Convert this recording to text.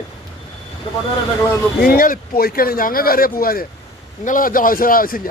നിങ്ങൾ പോയിക്കണേ, ഞങ്ങൾക്കറിയാം പോവാന്. നിങ്ങളത് ആവശ്യമില്ല.